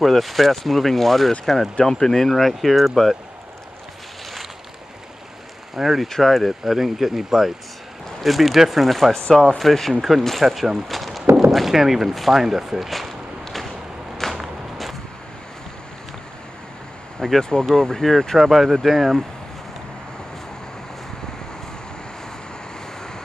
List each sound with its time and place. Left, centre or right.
0.0 s speech: centre
2.2 s speech: centre
5.8 s speech: centre
6.0 s speech: centre
6.3 s speech: centre
8.8 s speech: centre
12.9 s a sound: centre
14.2 s walk: centre
17.4 s speech: left
18.4 s speech: centre